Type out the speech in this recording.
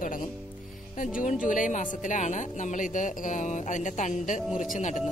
തുടങ്ങും. June July മാസത്തിലാണ് നമ്മളിത് അതിന്റെ തണ്ട് മുറിച്ച് നടുന്നത്.